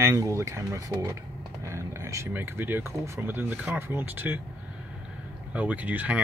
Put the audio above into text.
Angle the camera forward and actually make a video call from within the car if we wanted to. We could use Hangout.